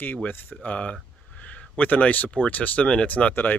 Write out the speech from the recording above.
With a nice support system. And it's not that I